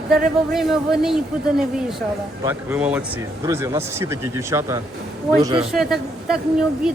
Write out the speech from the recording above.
Даже во время війни нікуди не виїжджала. Так, ви молодці. Друзі, у нас всі такі дівчата. дуже Ой, ти що, я так мені обидно.